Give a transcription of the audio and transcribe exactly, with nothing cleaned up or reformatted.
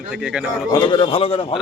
থেকে এখানে মূলত ভালো করে ভালো করে।